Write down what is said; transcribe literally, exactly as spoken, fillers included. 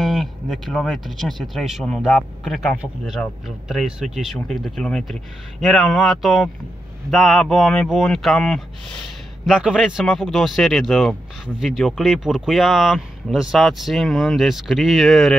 De kilometri, cinci sute treizeci și unu, dar cred că am făcut deja vreo trei sute și un pic de kilometri. Ieri am luat-o, da, bă, oameni buni, cam... Dacă vreți să mă apuc de o serie de videoclipuri cu ea, lăsați-mi în descriere.